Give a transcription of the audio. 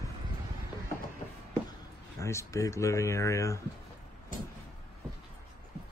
Nice big living area.